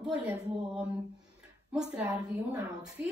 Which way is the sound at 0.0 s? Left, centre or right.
Centre.